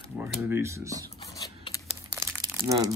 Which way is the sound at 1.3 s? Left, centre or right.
Centre.